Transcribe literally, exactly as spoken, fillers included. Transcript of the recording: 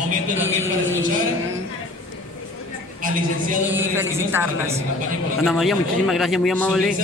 Y, y felicitarlas. Ana María, muchísimas gracias, muy amable.